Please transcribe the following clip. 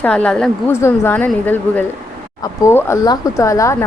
அதெல்லாம் கூஸ்பம்ஸான நிகழ்வுகள். அப்போது அல்லாஹு தாலா.